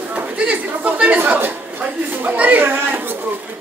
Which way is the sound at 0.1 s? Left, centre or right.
Right.